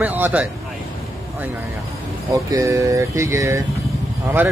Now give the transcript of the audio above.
में आता है, आएगा आएगा। ओके, ठीक है। हमारे।